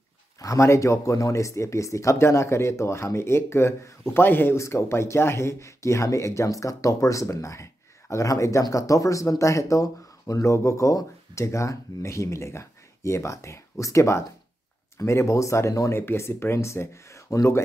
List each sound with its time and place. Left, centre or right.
0.4 s speech: left